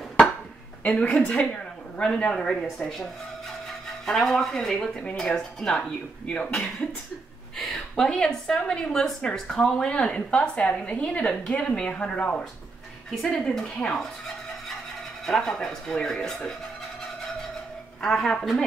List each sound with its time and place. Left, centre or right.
0.8 s a woman's voice: centre
4.0 s a woman's voice: centre
7.5 s a woman's voice: centre
15.2 s a woman's voice: centre
18.0 s a woman's voice: centre